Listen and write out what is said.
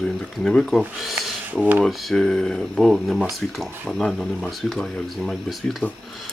Він так і не виклав. Ось, бо нема світла. Банально нема світла, як знімати без світла.